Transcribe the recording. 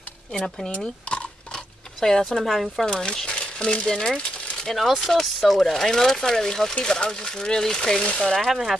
In a panini. So yeah, that's what I'm having for lunch. I mean dinner. And also soda. I know that's not really healthy, but I was just really craving soda. I haven't had